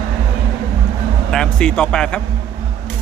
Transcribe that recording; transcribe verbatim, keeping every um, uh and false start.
แต้มสี่ต่อแปดครับ